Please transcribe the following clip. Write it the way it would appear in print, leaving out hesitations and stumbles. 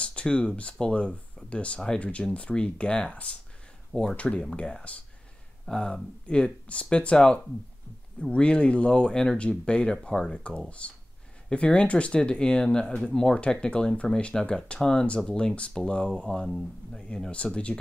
Tubes full of this hydrogen-3 gas or tritium gas. It spits out really low energy beta particles. If you're interested in more technical information, I've got tons of links below on, so that you